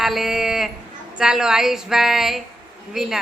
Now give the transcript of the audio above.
ચાલે. ચાલો આયુષભાઈ વિનર.